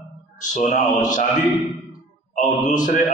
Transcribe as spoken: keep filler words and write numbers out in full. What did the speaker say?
सोना और चांदी, और दूसरे।